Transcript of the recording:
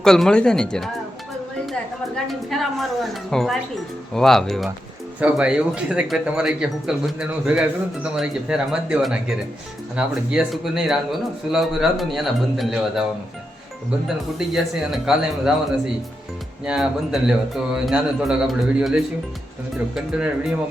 ઉકલ મળી જાય ને અત્યારે? હા, ઉપર મળી જાય. તમારે ગાડીમાં ફેરા મારવાના, હું કાપી. વાહ ભાઈ વાહ. તો ભાઈ એવું કહે છે કે ભાઈ તમારે કે હુકલ બંધન હું ભેગા કરું તો તમારે કે ફેરા મારી દેવાના ઘેરે, અને આપણે ગેસ ઉપર નહીં રાંધવાનો, ચૂલા ઉપર રાંધો ને એના બંધન લેવા જવાનું છે. તો બંધન ખૂટી ગયા છે અને કાલે અમે જવાના છીએ ત્યાં બંધન લેવા, તો ત્યાંનો થોડાક આપણે વિડીયો લઈશું. તો મિત્રો, કન્ટિન્યુ વિડીયોમાં.